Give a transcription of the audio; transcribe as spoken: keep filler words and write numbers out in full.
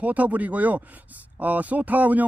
Portable이고요. 어, SOTA 운영.